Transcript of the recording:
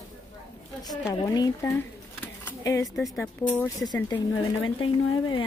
Está bonita. Esta está por $69.99.